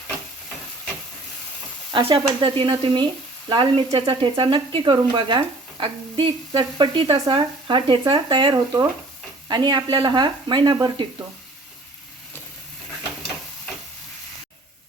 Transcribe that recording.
अशा पद्धतीनं तुम्ही लाल मिरच्याचा ठेचा नक्की करून बघा. अगदी चटपटीत असा हा ठेचा तयार होतो आणि आपल्याला हा महिनाभर टिकतो.